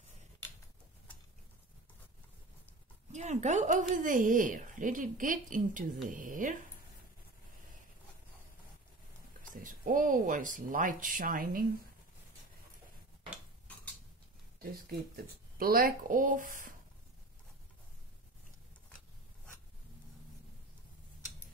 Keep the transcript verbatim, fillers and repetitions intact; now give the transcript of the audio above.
Yeah, go over the hair. Let it get into the hair. Because there's always light shining. Just get the black off.